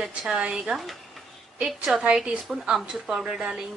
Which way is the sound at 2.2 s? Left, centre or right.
Centre.